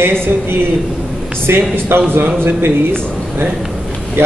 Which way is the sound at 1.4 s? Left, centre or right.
Right.